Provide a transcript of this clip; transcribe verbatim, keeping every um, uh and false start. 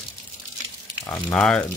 A